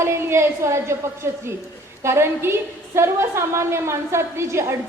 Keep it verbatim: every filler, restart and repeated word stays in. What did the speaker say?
आलेली आहे स्वराज्य पक्षाची, कारण की सर्वसामान्य माणसातली जी अडचण.